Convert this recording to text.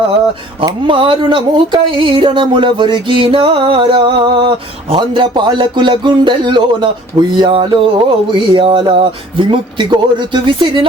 అమ్మారుణము కైరణముల ఒరిగినారా. ఆంధ్ర పాలకుల గుండెల్లోన ఉయ్యాలో ఉయ్యాల, విముక్తి కోరుతూ విసిరిన.